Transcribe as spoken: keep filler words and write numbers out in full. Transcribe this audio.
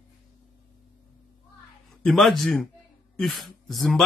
Imagine if Zimbabwe.